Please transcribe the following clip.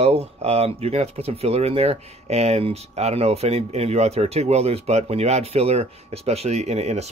You're gonna have to put some filler in there, and I don't know if any of you out there are TIG welders, but when you add filler, especially in a